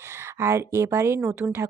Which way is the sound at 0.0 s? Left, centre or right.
Right.